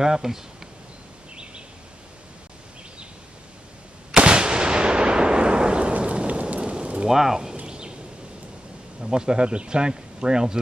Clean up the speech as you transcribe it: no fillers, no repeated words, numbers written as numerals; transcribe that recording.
Happens. Wow. I must have had the tank rounds